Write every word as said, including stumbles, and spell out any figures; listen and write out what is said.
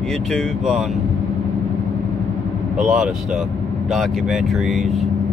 YouTube on a lot of stuff, documentaries.